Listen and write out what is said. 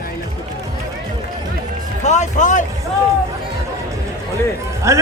6 6।